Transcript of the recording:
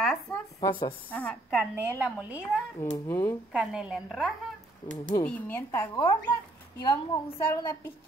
Pasas. Pasas. Ajá, canela molida, canela en raja, pimienta gorda y vamos a usar una pizquita.